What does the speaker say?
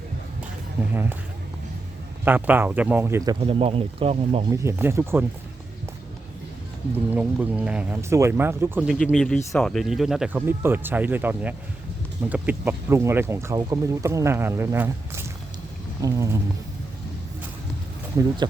นะฮะ ตาเปล่าจะมองเห็นแต่พอจะมองในกล้องมันมองไม่เห็นเนี่ยทุกคน บึงนงบึงน้ำสวยมากทุกคนจริงๆมีรีสอร์ทในนี้ด้วยนะ แต่เขาไม่เปิดใช้เลยตอนเนี้ย มันก็ปิดปรับปรุงอะไรของเขาก็ไม่รู้ตั้งนานแล้วนะ ไม่รู้จัก